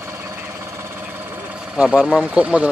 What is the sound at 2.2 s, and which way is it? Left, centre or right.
Speech, right.